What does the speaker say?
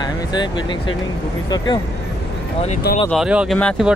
हामी चाहिँ बिल्डिङ सिल्डिङ घुमिसक्यौँ अनि तल झऱ्यो। अघि माथिबाट।